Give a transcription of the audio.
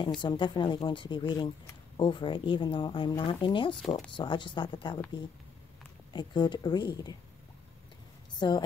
And so I'm definitely going to be reading over it, even though I'm not in nail school. So I just thought that that would be a good read. So.